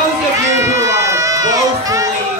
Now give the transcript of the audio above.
Those of you who are woefully